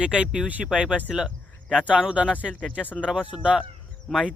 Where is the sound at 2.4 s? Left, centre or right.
Centre.